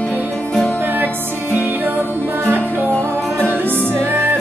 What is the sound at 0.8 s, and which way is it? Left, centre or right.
Music, right.